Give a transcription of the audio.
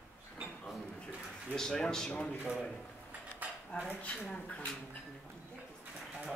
Անունը չէ։ Եսայան Սիմոն Նիկոլայի։ Առաջին անգամ ենք մենք, գիտեք, այստեղ։